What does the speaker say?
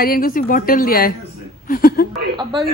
आर्यन को सिर्फ बॉटल दिया है। अब्बा।